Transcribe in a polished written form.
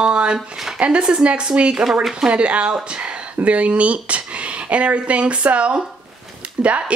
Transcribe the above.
On. And this is next week. I've already planned it out. Very neat and everything. So that